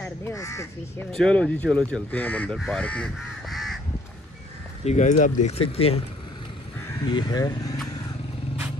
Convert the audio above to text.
उसके पीछे। चलो जी चलो, चलते हैं अब अंदर पार्क में। ये गाइस आप देख सकते हैं, ये है।